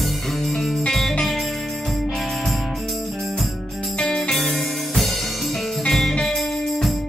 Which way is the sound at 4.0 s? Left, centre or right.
Centre.